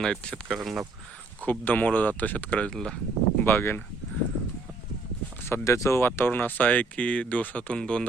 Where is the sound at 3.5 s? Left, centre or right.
Left.